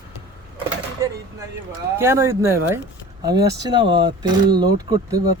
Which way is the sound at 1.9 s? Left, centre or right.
Centre.